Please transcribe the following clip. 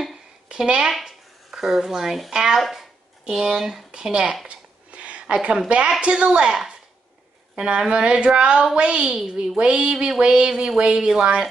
Connect, curved line out, in, connect. I come back to the left, and I'm going to draw a wavy, wavy, wavy, wavy line.